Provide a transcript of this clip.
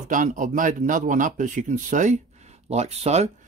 I've made another one up, as you can see, like so.